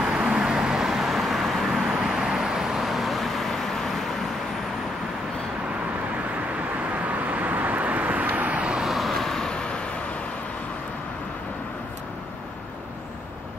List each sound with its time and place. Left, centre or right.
0.3 s vehicle: centre
7.1 s vehicle: right
8.8 s vehicle: centre